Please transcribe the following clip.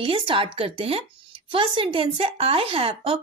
चलिए स्टार्ट करते हैं। फर्स्ट सेंटेंस है I have a